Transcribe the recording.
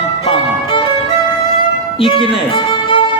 Пам. І кінець.